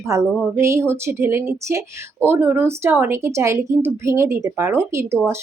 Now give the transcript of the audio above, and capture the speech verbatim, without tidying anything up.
ভালোভাবেই হচ্ছে ঢেলে নিচ্ছে। ও নুডলসটা অনেকে চাইলে কিন্তু ভেঙে দিতে পারো, কিন্তু।